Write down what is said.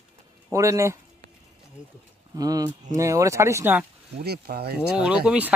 ওরে নে, নে, ওরে ছাড়িস না। ওরে বাবা, ও ওরকমই।